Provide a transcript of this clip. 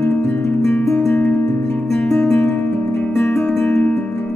(no speech)